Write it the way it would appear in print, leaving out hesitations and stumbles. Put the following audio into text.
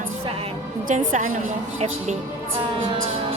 Saan? Diyan sa ano mo, FB. Ah.